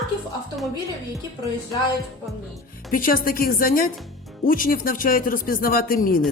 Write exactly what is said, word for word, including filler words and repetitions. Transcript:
Автомобілів, які проїжджають по ній. Під час таких занять учнів навчають розпізнавати міни.